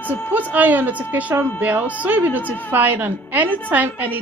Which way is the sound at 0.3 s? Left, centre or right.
Right.